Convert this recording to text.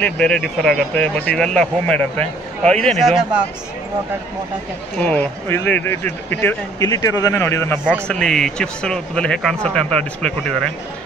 ಬೇರೆ ಡಿಫರ್ ಆಗುತ್ತೆ, ಬಟ್ ಇವೆಲ್ಲ ಹೋಮ್ ಮೇಡ್ ಅಂತೆ. ಇದೇನಿದು? Box water. ಓ, ಇಲ್ಲಿಟ್ಟಿರೋದನ್ನೇ ನೋಡಿ, ಅದನ್ನ ಬಾಕ್ಸಲ್ಲಿ ಚಿಪ್ಸ್ ರೂಪದಲ್ಲಿ ಹೇಗೆ ಕಾಣಿಸುತ್ತೆ ಅಂತ ಡಿಸ್ಪ್ಲೇ ಕೊಟ್ಟಿದ್ದಾರೆ.